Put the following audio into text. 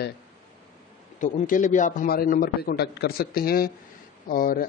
तो उनके लिए भी आप हमारे नंबर पर कांटेक्ट कर सकते हैं। और।